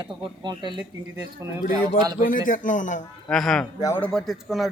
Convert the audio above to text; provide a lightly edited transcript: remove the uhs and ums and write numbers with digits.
కొట్టుకుంటూ వెళ్ళి తిండి తెచ్చుకుని ఇప్పుడు ఈ పట్టుకుని తింటున్నాం అన్న. ఆహా. ఎవడు పట్టించుకున్నాడు?